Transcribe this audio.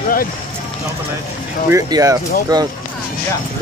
Ride? Yeah, go on.